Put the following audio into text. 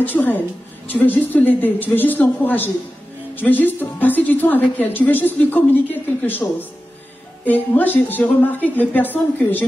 Naturel. Tu veux juste l'aider, tu veux juste l'encourager, tu veux juste passer du temps avec elle, tu veux juste lui communiquer quelque chose. Et moi, j'ai remarqué que les personnes que j'ai